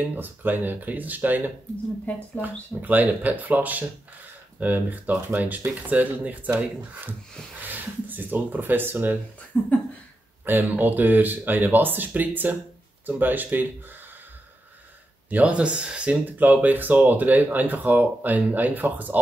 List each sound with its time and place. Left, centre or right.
0.1 s speech: right
2.0 s speech: left
2.4 s speech: right
9.5 s speech: left
10.4 s speech: right
15.2 s speech: right
16.3 s speech: right